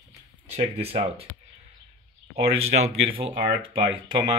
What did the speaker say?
Check this out. Original beautiful art by